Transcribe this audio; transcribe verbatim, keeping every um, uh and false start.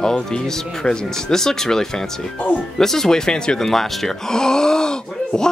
All these presents. This looks really fancy. Oh. This is way fancier than last year. What?